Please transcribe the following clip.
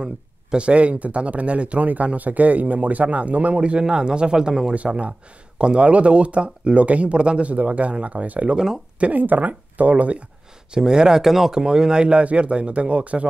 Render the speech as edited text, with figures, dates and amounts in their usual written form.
Empecé intentando aprender electrónica, no sé qué, y memorizar nada. No memorices nada, no hace falta memorizar nada. Cuando algo te gusta, lo que es importante se te va a quedar en la cabeza. Y lo que no, tienes internet todos los días. Si me dijeras que no, es que me voy a una isla desierta y no tengo acceso